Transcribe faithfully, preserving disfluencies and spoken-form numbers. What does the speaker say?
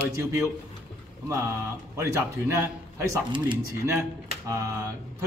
去招標。咁啊，我哋集團咧喺十五年前咧啊推。